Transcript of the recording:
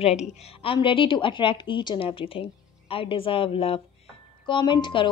Ready. I am ready to attract each and everything. I deserve love. Comment करो।